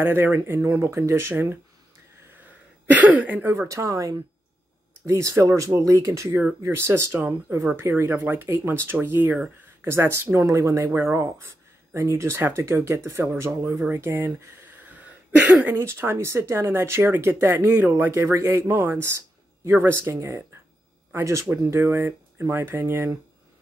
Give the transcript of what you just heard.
Out of there in normal condition. And over time, these fillers will leak into your system over a period of like 8 months to a year, because that's normally when they wear off. Then you just have to go get the fillers all over again. And each time you sit down in that chair to get that needle, like every 8 months, you're risking it. I just wouldn't do it, in my opinion.